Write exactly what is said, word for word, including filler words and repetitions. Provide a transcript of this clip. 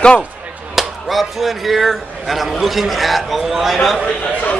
Go! Robb Flynn here, and I'm looking at the lineup.